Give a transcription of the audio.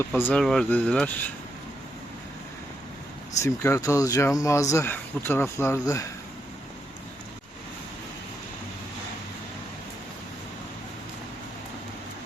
Pazar var dediler. Sim kart alacağım mağaza bu taraflarda.